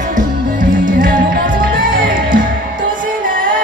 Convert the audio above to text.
जिंदगी है। वो।